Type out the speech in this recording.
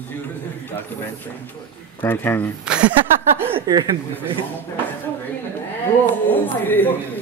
Documentary. Grand Canyon. Bro, oh my.